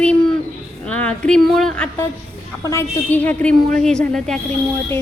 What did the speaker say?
क्रीममुळं आता आपण ऐकतो की ह्या क्रीममुळं हे झालं, त्या क्रीममुळं ते.